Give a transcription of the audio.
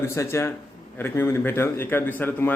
दिवसाच्या रकमेमध्ये भेटेल. एका दिवसाला तुम्हाला.